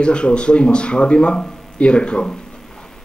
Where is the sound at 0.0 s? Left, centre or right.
Left.